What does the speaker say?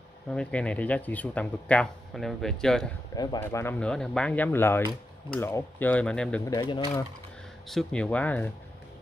Mấy cây này thì giá trị sưu tầm cực cao, anh em về chơi thôi, để vài ba năm nữa anh em bán dám lời, không lỗ. Chơi mà anh em đừng có để cho nó xước nhiều quá.